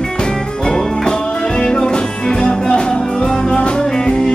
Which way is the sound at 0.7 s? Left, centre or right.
Centre.